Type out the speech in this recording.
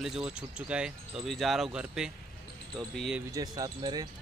जो वो छूट चुका है, तो अभी जा रहा हूँ घर पे। तो अभी ये विजय साथ मेरे।